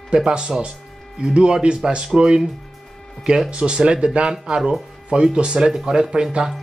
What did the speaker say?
Paper source. You do all this by scrolling. Okay, so select the down arrow for you to select the correct printer.